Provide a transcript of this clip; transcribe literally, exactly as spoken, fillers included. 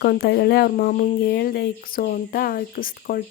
ಇದ್ದಾಳೆ. ಅವ್ರ ಮಾಮಂಗೆ ಹೇಳ್ದೆ ಇಕ್ಸು ಅಂತ, ಇಕ್ಕಿಸ್ಕೊಳ್ತಾ.